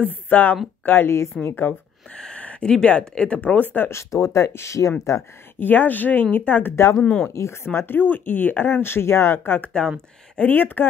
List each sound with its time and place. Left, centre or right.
0.0 s speech: left
2.1 s speech: centre
4.1 s speech: left
5.6 s speech: left
7.0 s speech: centre
7.2 s speech: left
9.7 s speech: centre
10.5 s speech: left